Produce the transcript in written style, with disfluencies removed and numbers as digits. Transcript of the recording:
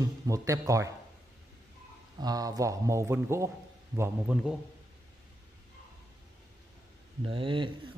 Một tép còi, vỏ màu vân gỗ, vỏ màu vân gỗ. Đấy.